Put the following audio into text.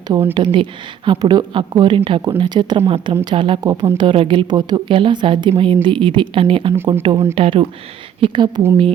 ఉంటుంది. అప్పుడు ఆ గోరింటాకు నక్షత్రం మాత్రం చాలా కోపంతో రగిలిపోతూ ఎలా సాధ్యమైంది ఇది అని అనుకుంటూ ఉంటారు. ఇక భూమి.